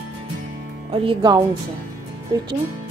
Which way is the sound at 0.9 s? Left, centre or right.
Centre.